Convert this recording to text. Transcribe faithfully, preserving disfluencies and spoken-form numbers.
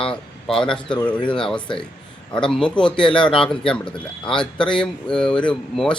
പാപനാശത്തിൽ ഒഴുകുന്ന അവസ്ഥയായി. അവിടെ മൂക്ക് പൊത്തിയല്ല ഒരാൾക്ക് നിൽക്കാൻ പറ്റത്തില്ല. ആ ഇത്രയും ഒരു മോശം.